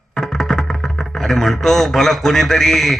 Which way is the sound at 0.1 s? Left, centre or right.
Centre.